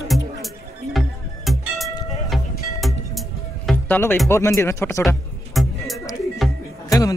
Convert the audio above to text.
चलो भाई और मंदिर में छोटा छोटा।